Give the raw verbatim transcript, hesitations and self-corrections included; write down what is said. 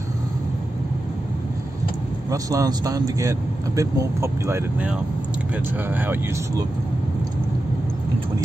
Ras Laham's starting to get a bit more populated now compared to how it used to look in twenty.